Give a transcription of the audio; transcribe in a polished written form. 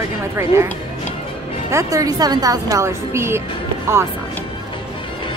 Working with right there. That $37,000 would be awesome.